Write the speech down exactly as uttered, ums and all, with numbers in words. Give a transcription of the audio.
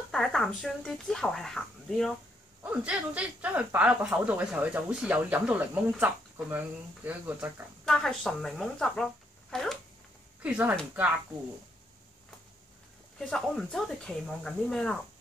第一啖酸啲，之後係鹹啲咯。我唔知啊，總之將佢擺落個口度嘅時候，佢就好似有飲到檸檬汁咁樣嘅一個質感。但係純檸檬汁咯。係咯，其實係唔夾嘅喎。其實我唔知我哋期望緊啲咩啦。